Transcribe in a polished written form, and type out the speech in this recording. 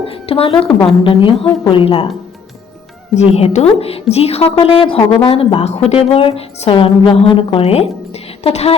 তোমালোক বন্দনীয় হৈ পৰিলা। যিহেতু যিসকলে ভগৱান বাসুদেৱৰ চৰণ গ্ৰহণ কৰে তথা।